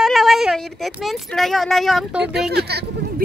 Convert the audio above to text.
Laway. It means layo-layo ang tubig.